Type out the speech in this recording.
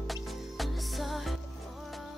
I'm sorry for all.